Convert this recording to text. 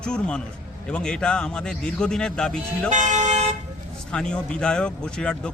প্রচুর মানুষ, এবং এটা আমাদের দীর্ঘদিনের দাবি ছিল। স্থানীয় বিধায়ক বসিরহাট।